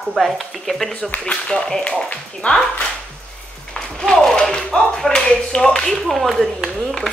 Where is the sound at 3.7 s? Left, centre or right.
Centre.